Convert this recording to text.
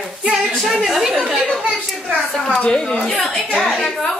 Ja, ik zei net, niemand heeft zich eraan gehouden. Jawel, ik heb me eraan gehouden.